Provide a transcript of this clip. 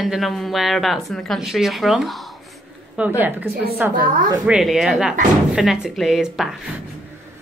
Depending on whereabouts in the country you're from. Well, yeah, because we're southern, but really that phonetically is Bath.